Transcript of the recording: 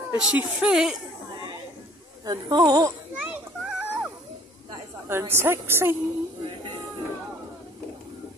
Is she fit? And hot? And sexy?